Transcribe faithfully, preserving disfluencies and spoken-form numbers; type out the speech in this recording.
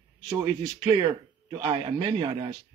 So it is clear to I and many others.